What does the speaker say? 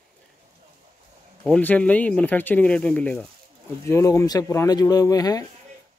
Wholesale नहीं, manufacturing rate में मिलेगा। और जो लोग हमसे पुराने जुड़े हुए हैं।